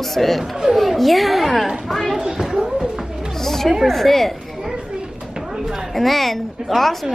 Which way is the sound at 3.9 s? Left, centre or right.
Centre.